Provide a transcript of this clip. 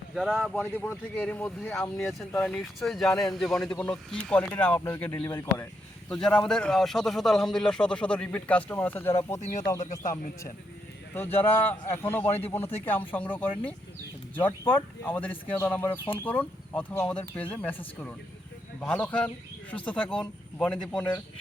যারা বনি দীপন থেকে এর মধ্যে আম নিয়েছেন তারা নিশ্চয়ই জানেন যে বনি দীপন কী কোয়ালিটির আম আপনাদেরকে ডেলিভারি করে। তো যারা আমাদের শত শত, আলহামদুলিল্লাহ শত শত রিপিট কাস্টমার আছে যারা প্রতিনিয়ত আমাদের কাছে আম নিচ্ছেন। তো যারা এখনও বনি দীপন থেকে আম সংগ্রহ করেননি, ঝটপট আমাদের স্ক্রিনে দেওয়া নম্বরে ফোন করুন অথবা আমাদের পেজে মেসেজ করুন। ভালো খান, সুস্থ থাকুন, বনি দীপনের।